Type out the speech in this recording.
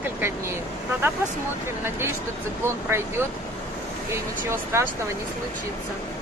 Несколько дней. Тогда посмотрим. Надеюсь, что циклон пройдет и ничего страшного не случится.